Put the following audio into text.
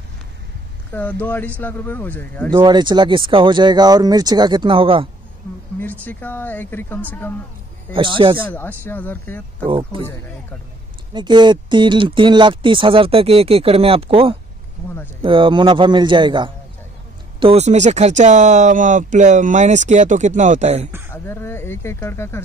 2-2.5 लाख रुपए हो जाएगा. 2-2.5 लाख इसका हो जाएगा और मिर्च का कितना होगा? मिर्ची का एकरी कम से कम 80,000 के तक हो जाएगा एकड़ में. यानी कि 3-3 लाख 30 हजार तक एक एकड़ में आपको होना चाहिए. मुनाफा मिल जाएगा. तो उसमें से खर्चा माइनस किया तो कितना होता है? अगर एक एकड़ का खर्च.